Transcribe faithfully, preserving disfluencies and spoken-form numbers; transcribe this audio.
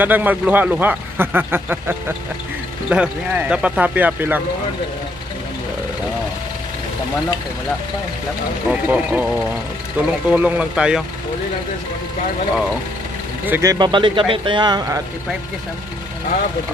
Ka nang magluha-luha. Da- Dapat happy-happy lang. Oo. Sa manok, eh, wala pa eh. Laman. Opo, oo. Tulong-tulong lang tayo. Huli lang tayo sa kapitbahay. Oo. Sige, babalik kami tayo. At forty-five days ang Ah,